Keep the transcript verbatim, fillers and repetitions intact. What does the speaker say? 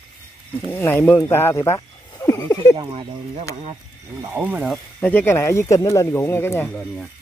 Này mương ta thì bắt. Để xích ra ngoài đường các bạn ơi, đổ mới được. Nói chứ cái này ở dưới kinh nó lên ruộng nha cả nhà. Lên nha.